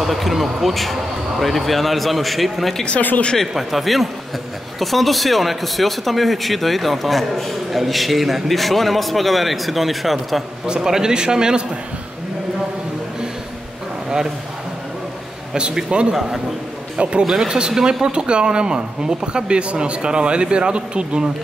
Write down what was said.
Aqui no meu coach, pra ele ver, analisar meu shape, né? O que que você achou do shape, pai? Tá vindo? Tô falando do seu, né? Que o seu você tá meio retido aí, então. Eu lixei, né? Lixou, né? Mostra pra galera aí que você deu uma lixada, tá? Precisa parar de lixar menos, pai. Caralho. Vai subir quando? Água. É, o problema é que você vai subir lá em Portugal, né, mano? Arrumou pra cabeça, né? Os caras lá é liberado tudo, né?